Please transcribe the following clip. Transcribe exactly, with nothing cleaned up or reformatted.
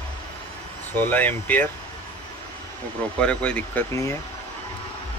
सोलह एम्पियर, वो प्रॉपर है, कोई दिक्कत नहीं है।